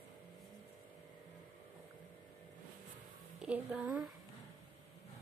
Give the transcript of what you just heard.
Et ben.